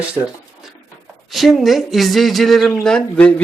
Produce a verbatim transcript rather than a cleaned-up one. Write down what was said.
Arkadaşlar, şimdi izleyicilerimden ve